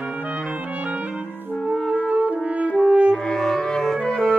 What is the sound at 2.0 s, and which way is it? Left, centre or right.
French horn, right.